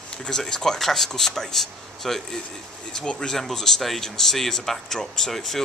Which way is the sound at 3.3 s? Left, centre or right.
Centre.